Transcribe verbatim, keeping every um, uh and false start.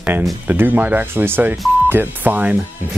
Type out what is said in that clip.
And the dude might actually say, get fine.